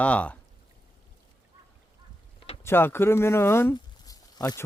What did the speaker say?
자, 그러면은.